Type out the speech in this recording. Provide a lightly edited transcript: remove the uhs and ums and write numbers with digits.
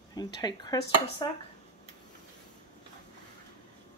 Hang tight, Chris, for a sec.